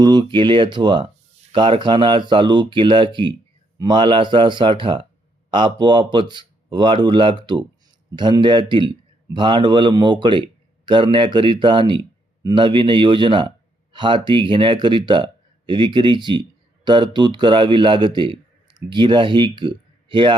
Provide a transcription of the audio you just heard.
सुरू केले अथवा कारखाना चालू केला की मालाचा साठा आपोआपच वाढू लागतो. धंद्यातील भांडवल मोकळे करण्याकरिता आणि नवीन योजना हाती घेण्याकरिता विक्रीची तरतूद करावी लागते. गिऱ्हाईक हे.